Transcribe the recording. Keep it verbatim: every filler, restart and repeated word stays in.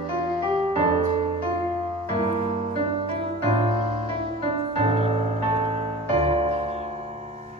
(no speech)